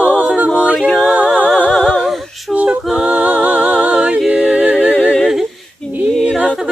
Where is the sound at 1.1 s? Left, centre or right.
Right.